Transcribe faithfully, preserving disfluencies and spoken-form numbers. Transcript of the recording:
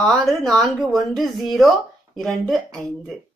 ஆறு நான்கு ஒன்று ஜீரோ இரண்டு ஐந்து.